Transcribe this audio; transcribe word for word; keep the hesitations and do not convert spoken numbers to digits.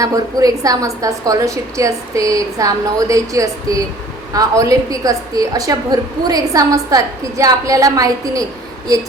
भरपूर एक्झाम असतात, स्कॉलरशिपची असते एक्झाम, नवोदयची असते, ऑलिम्पिक असते, अशा भरपूर एक्झाम असतात की ज्या आपल्याला माहिती नाही. याची.